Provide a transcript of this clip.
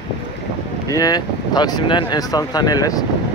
Yine Taksim'den enstantaneler.